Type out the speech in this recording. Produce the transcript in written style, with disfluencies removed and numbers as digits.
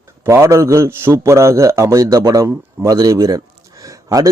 பாடல்கள் சூப்பராக அமைந்த படம் மதுரை வீரன்.